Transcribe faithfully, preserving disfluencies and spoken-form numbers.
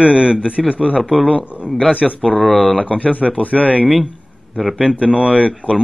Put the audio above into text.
Decirles pues al pueblo, gracias por la confianza depositada en mí. De repente no he colmado.